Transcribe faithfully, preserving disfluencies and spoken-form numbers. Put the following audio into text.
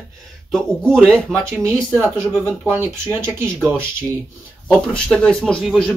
to u góry macie miejsce na to, żeby ewentualnie przyjąć jakichś gości. Oprócz tego jest możliwość, żeby